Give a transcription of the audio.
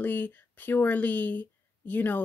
Purely, you know,